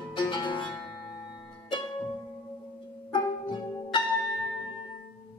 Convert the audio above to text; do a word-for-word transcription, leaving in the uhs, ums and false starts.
(no speech)